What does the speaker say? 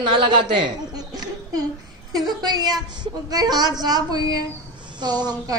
ना लगाते हैं। तो भैया, उनका हाथ साफ हुई है, तो हम कहा।